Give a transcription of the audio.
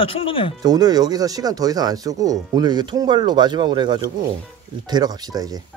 충분해. 오늘 여기서 시간 더 이상 안 쓰고 오늘 이거 통발로 마지막으로 해가지고 데려갑시다 이제.